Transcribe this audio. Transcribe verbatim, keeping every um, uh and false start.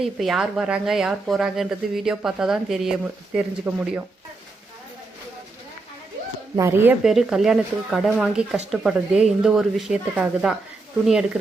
இப்போ யார் வராங்க, யார் போகிறாங்கன்றது வீடியோ பார்த்தா தான் தெரிய தெரிஞ்சுக்க முடியும். நிறைய பேர் கல்யாணத்துக்கு கடன் வாங்கி கஷ்டப்படுறதே இந்த ஒரு விஷயத்துக்காக தான். துணி எடுக்கிற.